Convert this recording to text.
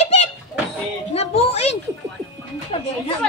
Nabuing.